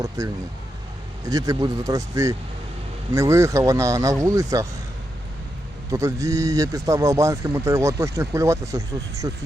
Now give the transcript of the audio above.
Спортивні, і діти будуть рости невиховано на вулицях, то тоді є підстави Албанському та його оточенню хвилюватися, що